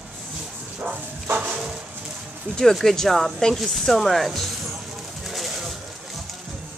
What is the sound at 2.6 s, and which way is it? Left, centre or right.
Speech, centre.